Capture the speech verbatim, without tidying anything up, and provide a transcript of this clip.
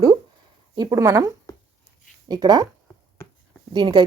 ఇప్పుడు మనం ఇక్కడ దీనికైతే.